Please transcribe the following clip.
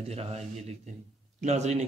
दे रहा है, ये लिख दें। नाज़रीन।